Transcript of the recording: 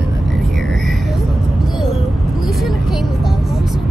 Here. Blue. Blue should have came with us.